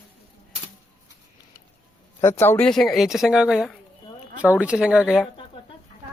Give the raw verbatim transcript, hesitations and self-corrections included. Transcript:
ह्या चावडीच्या शेंगा, याच्या शेंगा का या? चावडीच्या शेंगा का या?